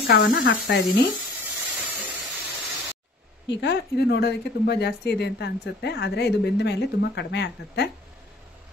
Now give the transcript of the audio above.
ಕಾವನ್ನು ಹಾಕ್ತಾ ಇದ್ದೀನಿ. ಈಗ ಇದು ನೋಡೋದಕ್ಕೆ ತುಂಬ ಜಾಸ್ತಿ ಇದೆ ಅಂತ ಅನಿಸುತ್ತೆ, ಆದರೆ ಇದು ಬೆಂದ ಮೇಲೆ ತುಂಬ ಕಡಿಮೆ ಆಗುತ್ತೆ.